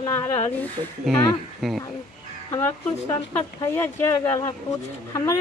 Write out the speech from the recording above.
ना रहली। हाँ, हमार कुल संपत भैया जर गल है कुल हमारे।